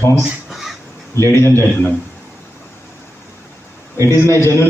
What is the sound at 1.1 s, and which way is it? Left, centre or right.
Speech, left.